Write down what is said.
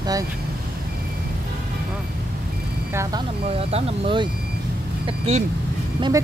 Đây. K850 850 cái kim mấy bé.